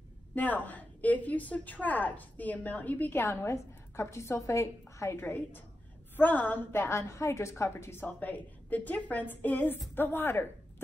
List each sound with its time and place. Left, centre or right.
0.3 s a woman's voice: left
5.2 s a woman's voice: left
6.7 s a woman's voice: left